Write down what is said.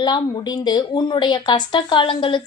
முடிந்து உன்னுடைய கஷ்ட காலங்களுக்கு.